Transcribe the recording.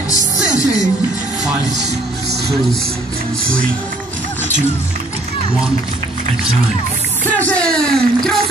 Sehr schön. 5, 4, 3, 2, 1, and time. Sehr schön.